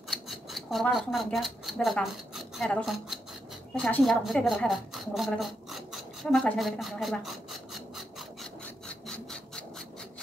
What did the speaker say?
Horo aro songna rok hwnkhe bedal kam. Hai da dol song. Kaisa asing ya rok hwnkhe bedal hai da. Phung rok hwnkhe to. Ma khlai sinai bai tang hai ba.